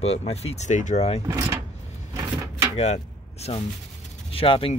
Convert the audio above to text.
But my feet stay dry. I got some shopping